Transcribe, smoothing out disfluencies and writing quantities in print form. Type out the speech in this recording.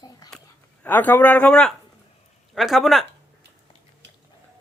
আর খাবো না, আর খাবো না, আর খাবো না।